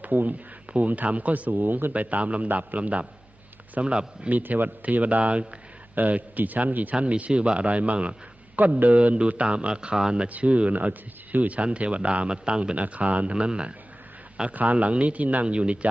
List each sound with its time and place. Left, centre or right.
0.0 s a man's voice: right
4.3 s a man's voice: right
4.8 s speech: right
5.9 s a man's voice: right
7.0 s speech: right
10.2 s speech: right
11.5 s speech: right
12.3 s a man's voice: right
12.8 s speech: right
14.5 s speech: right
15.4 s a man's voice: right